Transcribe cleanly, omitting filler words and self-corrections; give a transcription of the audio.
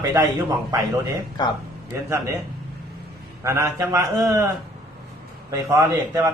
ไปได้อยู่หม่องไปโลดเด้ ครับ เรียนสั้นเด้ นะจังว่า เออ ไปขอเลขแต่ว่า